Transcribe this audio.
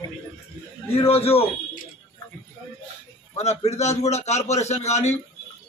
ఈరోజు మన పీర్జాదిగూడ కార్పొరేషన్ కానీ,